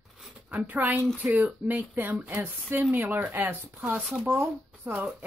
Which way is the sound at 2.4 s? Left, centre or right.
Right.